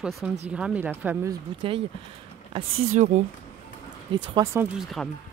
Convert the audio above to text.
70 grammes et la fameuse bouteille à 6 € les 312 grammes.